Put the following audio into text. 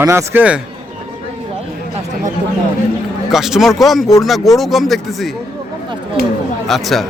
মানে আজকে কাস্টমার কম, গরু না গরু কম দেখতেছি। আচ্ছা।